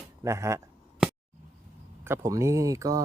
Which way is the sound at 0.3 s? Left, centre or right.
Centre.